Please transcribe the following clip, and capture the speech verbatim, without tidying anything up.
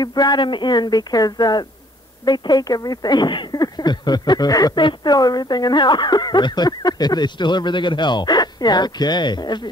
We brought him in because uh, they take everything. They steal everything in hell. They steal everything in hell. Yeah. Okay. If